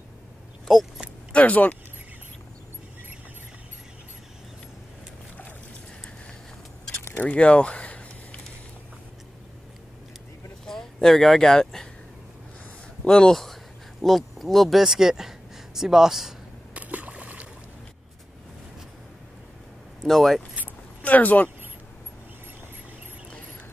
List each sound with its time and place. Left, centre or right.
0.7 s keys jangling: centre
1.3 s speech: left
7.2 s a sound: left
10.6 s speech: centre
13.0 s speech: centre
16.7 s a sound: right
20.0 s speech: centre
21.0 s speech: left